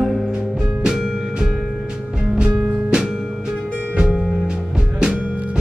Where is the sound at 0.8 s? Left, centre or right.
Centre.